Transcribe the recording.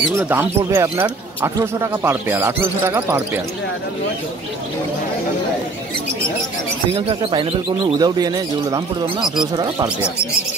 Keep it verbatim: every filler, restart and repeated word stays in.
যেগুলো দাম পড়বে আপনার আঠেরোশো টাকা পার পেয়ার, আঠেরোশো টাকা per pair. Single factor pineapple conure without D N A, যেগুলো দাম পড়বে আপনার আঠেরোশো টাকা পার পেয়ার।